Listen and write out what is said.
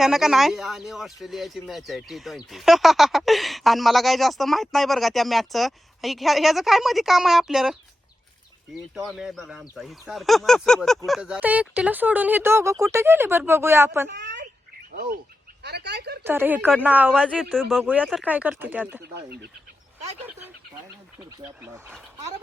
त्यांना का नाही? इंडिया आणि ऑस्ट्रेलियाची मॅच आहे T20. आणि मला काय जास्त माहित नाही बरं का त्या मॅचचं. ह्याचं काय मध्ये काम आहे आपल्याला? ही टॉम आहे बघा आमचा, ही सारखं माझ्यासोबत कुठं जा. तर एकटीला सोडून हे दोघं कुठे गेले बरं, बघूया आपण. हो. अरे काय करतोय? तर इकडनं आवाज येतोय, बघूया तर काय करते ते आता. डाळिंबी. काय करतोय? काय नाही करतोय आपला. अरे.